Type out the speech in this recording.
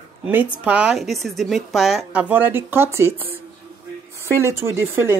Meat pie. This is the meat pie. I've already cut it. Fill it with the filling.